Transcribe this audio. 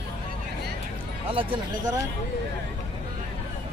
ಅಲ್ಲ ಹಚ್ಚಿಲ್ಲ ಸರ.